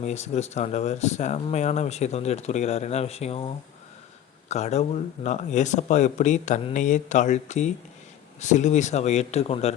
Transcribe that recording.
இயேசு கிறிஸ்து ஆண்டவர் செம்மையான விஷயத்தை வந்து எடுத்துரைக்கிறார். என்ன விஷயம்? கடவுள் நான் ஏசப்பா எப்படி தன்னையே தாழ்த்தி சிலுவை சாவை ஏற்றுக்கொண்டார்.